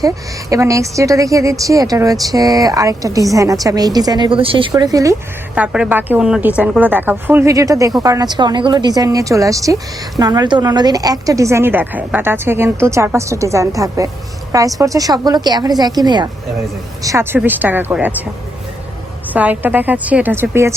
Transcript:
এবার নেক্সট যেটা দেখিয়ে দিচ্ছি, এটা রয়েছে আরেকটা ডিজাইন আছে। আমি এই ডিজাইনেরগুলো শেষ করে ফেলি, তারপরে বাকি অন্য ডিজাইনগুলো দেখাবো। ফুল ভিডিওটা দেখো, কারণ আজকে অনেকগুলো ডিজাইন নিয়ে চলে আসছি। নর্মালি তো অন্য দিন একটা ডিজাইনই দেখায়, বাট আজকে কিন্তু 4-5টা ডিজাইন থাকবে। প্রাইস পড়ছে সবগুলো কি অ্যাভারেজ একই ভাইয়া? 720 টাকা করে আছে। তো আরেকটা দেখাচ্ছি, এটা হচ্ছে পেঁয়াজ।